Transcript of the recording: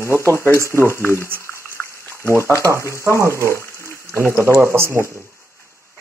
Но только из трех яиц. Вот. А там то же самое было? А ну-ка, давай посмотрим.